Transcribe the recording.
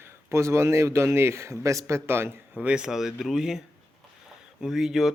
Позвонив до них, без питань, вислали другі. У відео.